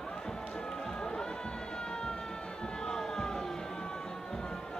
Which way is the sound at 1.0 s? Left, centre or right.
Centre.